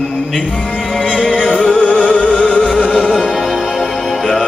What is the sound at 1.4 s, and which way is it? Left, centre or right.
Music, left.